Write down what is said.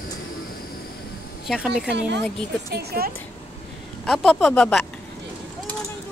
Siya kami kanina nag-ikot-ikot. Apo, pababa.